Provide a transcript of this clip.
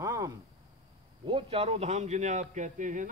धाम, वो चारों धाम जिन्हें आप कहते हैं।